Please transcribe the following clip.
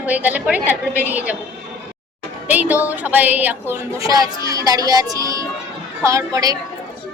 হয়ে গেলে পরে তারপরে বেরিয়ে যাব। এই তো সবাই এখন বসে আছি, দাঁড়িয়ে আছি খাওয়ার পরে।